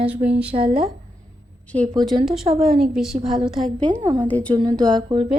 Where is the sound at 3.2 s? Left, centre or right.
Right.